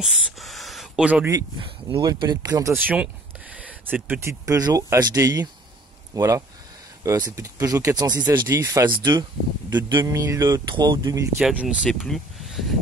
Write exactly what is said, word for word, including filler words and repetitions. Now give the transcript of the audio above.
Aujourd'hui, nouvelle petite présentation, cette petite Peugeot H D I, voilà, euh, cette petite Peugeot quatre cent six H D I phase deux de deux mille trois ou deux mille quatre, je ne sais plus.